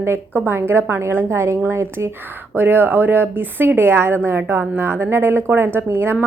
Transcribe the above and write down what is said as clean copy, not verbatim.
ഒക്കെ ഭയങ്കര പണികളും കാര്യങ്ങളായിട്ട് ഒരു ബിസി ഡേ ആയിരുന്നു കേട്ടോ അന്ന്. അതിന്റെ ഇടയിൽ കൂടെ എന്റെ മീനമ്മ.